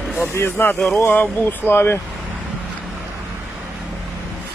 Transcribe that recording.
Об'їзна дорога в Богуславі.